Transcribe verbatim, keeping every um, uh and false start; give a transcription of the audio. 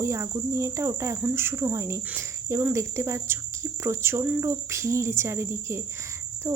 ওই আগুন নিয়েটা ওটা এখনও শুরু হয়নি। এবং দেখতে পাচ্ছ কি প্রচণ্ড ভিড় চারিদিকে। তো।